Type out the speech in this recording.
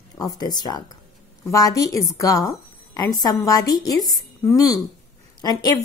Of this rag. Vadi is Ga and Samvadi is Ni. And